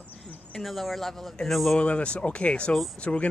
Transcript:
In the lower level of this. In the lower level. So, okay, so we're going